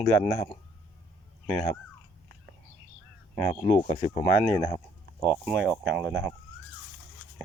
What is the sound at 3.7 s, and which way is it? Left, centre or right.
Speech, centre.